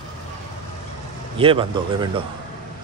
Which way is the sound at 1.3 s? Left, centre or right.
Centre.